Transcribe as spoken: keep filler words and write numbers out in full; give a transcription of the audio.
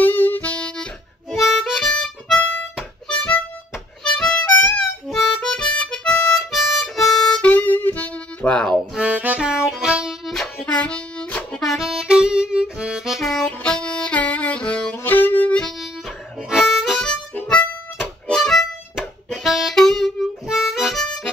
Wow.